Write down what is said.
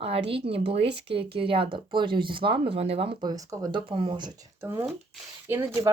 рідні, близькі, які рядом поруч з вами, вони вам обов'язково допоможуть. Тому іноді